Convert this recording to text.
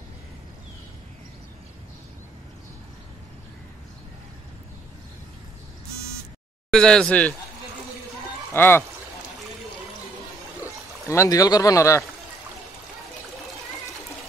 যাই আছে। ইমান দীঘল কৰিব নোৱাৰা।